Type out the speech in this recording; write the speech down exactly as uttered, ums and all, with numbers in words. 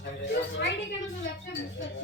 সাইডে কেন সব ব্যবসা বুঝতে পারছি।